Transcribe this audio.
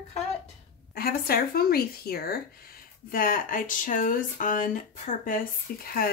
Cut. I have a styrofoam wreath here that I chose on purpose because